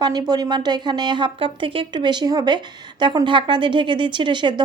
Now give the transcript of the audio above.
পানি পরিমাণটা এখানে হাফ কাপ থেকে একটু বেশি হবে। তো এখন ঢাকনা দিয়ে ঢেকে দিচ্ছি এটা সেদ্ধ।